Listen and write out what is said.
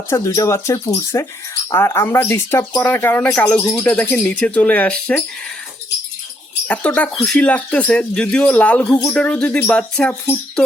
বাচ্চা, দুইটা বাচ্চাই ফুটছে। আর আমরা ডিস্টার্ব করার কারণে কালো ঘুঘুটা দেখে নিচে চলে আসছে। এতটা খুশি লাগতেছে। যদিও লাল ঘুঘুটারও যদি বাচ্চা ফুটতো।